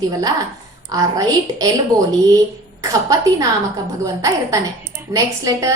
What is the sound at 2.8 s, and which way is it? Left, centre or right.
A woman's voice, centre.